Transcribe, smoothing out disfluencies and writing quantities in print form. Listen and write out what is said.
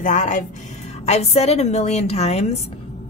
That I've said it a million times.